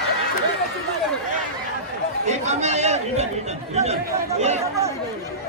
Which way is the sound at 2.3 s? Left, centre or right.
Centre.